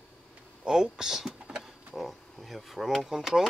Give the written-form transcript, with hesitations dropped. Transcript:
AUX. Oh, we have remote control.